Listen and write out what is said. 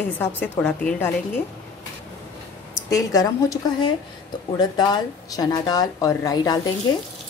हिसाब से थोड़ा तेल डालेंगे। तेल गरम हो चुका है तो उड़द दाल, चना दाल और राई डाल देंगे।